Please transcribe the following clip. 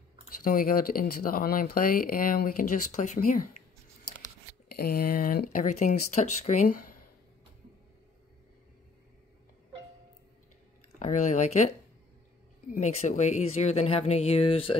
So then we go into the online play and we can just play from here. And everything's touchscreen. I really like it. Makes it way easier than having to use a